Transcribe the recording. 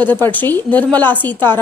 பற்றி நிர்மலா சீதாராமன்.